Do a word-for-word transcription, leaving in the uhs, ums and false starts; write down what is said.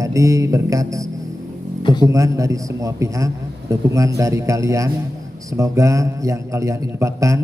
Jadi berkat dukungan dari semua pihak, dukungan dari kalian, semoga yang kalian infakkan.